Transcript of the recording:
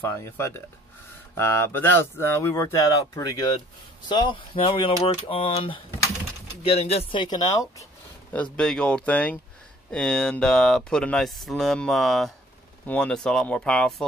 If I did. But that was, we worked that out pretty good. So now we're going to work on getting this taken out, this big old thing, and put a nice slim one that's a lot more powerful.